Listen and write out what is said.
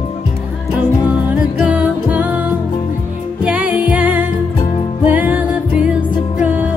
I wanna go home, yeah. Well, I feel so broke.